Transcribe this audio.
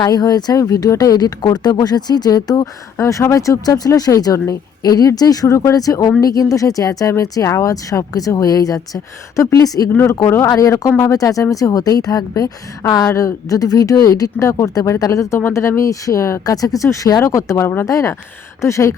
তাই হয়েছে, আমি ভিডিওটা এডিট করতে বসেছি, যেহেতু সবাই চুপচাপ ছিল সেই জন্যেই। এডিট যেই শুরু করেছি অমনি কিন্তু সে চেঁচামেচি আওয়াজ সব কিছু হয়েই যাচ্ছে। তো প্লিজ ইগনোর করো। আর এরকমভাবে চেঁচামেচি হতেই থাকবে। আর যদি ভিডিও এডিট না করতে পারি তাহলে তো তোমাদের আমি কাছে কিছু শেয়ারও করতে পারবো না, তাই না? তো সেই।